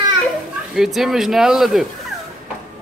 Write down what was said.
Wird immer schneller, du.